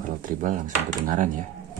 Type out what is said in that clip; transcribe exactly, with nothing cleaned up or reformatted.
Kalau treble langsung kedengaran ya.